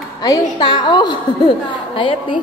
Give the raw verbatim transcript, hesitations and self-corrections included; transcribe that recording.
Ay, yung tao. Ay, ate.